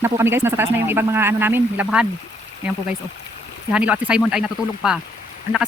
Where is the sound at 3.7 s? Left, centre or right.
Centre.